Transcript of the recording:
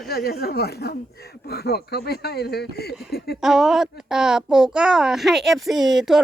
ก็ยายสมรทำปู่บอกเขาไม่ให้เลย อ๋อปู่ก็ให้ FC ทั่ว